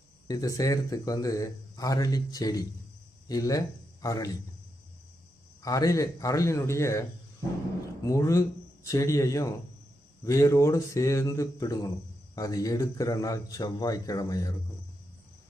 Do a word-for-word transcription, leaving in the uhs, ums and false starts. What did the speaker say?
இதை செய்கிறதுக்கு வந்து அரளி செடி இல்லை அரளி அரளி அரளினுடைய முழு செடியையும் வேரோடு சேர்ந்து பிடுங்கணும். அது எடுக்கிற நாள் செவ்வாய்க்கிழமையாக இருக்கணும்.